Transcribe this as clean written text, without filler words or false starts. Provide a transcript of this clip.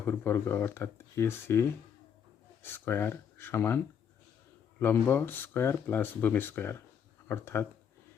বর্গ অর্থাৎ AC square সমান লম্ব স্কোয়ার প্লাস ভূমি স্কোয়ার, অর্থাৎ।